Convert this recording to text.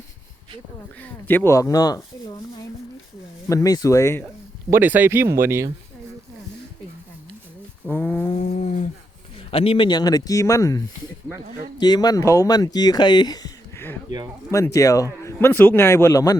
เก็บออกค่ะ เก็บออกเนาะ ไปหลอมไหมมันไม่สวย มันไม่สวย บ่ได้ใส่พิมพ์บ่นี่ ใส่อยู่ค่ะ มันเต่งกันมันก็เลย อ๋อ อันนี้แม่นหยังหั่นน่ะ จี่มัน จี่มัน เผามัน จี่ไข่ มันแจ่ว มันสุกง่ายบ่ล่ะมัน